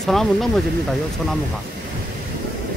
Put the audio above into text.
소나무 넘어집니다. 요 소나무가.